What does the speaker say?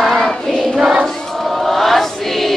Pinos.